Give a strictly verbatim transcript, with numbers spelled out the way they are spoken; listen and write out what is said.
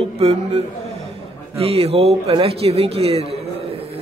Hópum í hóp en ekki fengið.